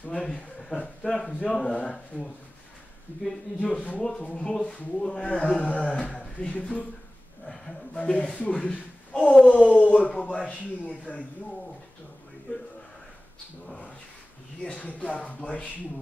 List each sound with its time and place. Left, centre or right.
0.2 s speech: centre
3.5 s speech: left
7.4 s speech: centre
7.9 s a man's voice: left
14.6 s speech: centre